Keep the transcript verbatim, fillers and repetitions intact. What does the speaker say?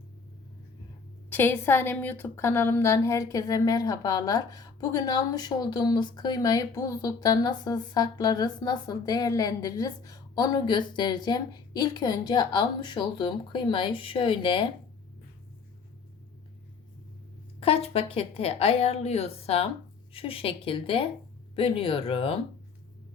Çeyizhanem YouTube kanalımdan herkese merhabalar. Bugün almış olduğumuz kıymayı buzlukta nasıl saklarız, nasıl değerlendiririz onu göstereceğim. İlk önce almış olduğum kıymayı şöyle kaç pakete ayarlıyorsam şu şekilde bölüyorum.